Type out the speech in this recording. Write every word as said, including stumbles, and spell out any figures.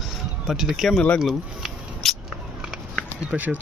But এটা কেমন লাগলো? এই পাশে।